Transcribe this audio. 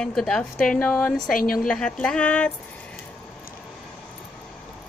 And good afternoon sa inyong lahat-lahat.